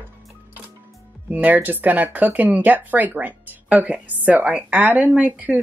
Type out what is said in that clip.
And they're just gonna cook and get fragrant. Okay, so I added my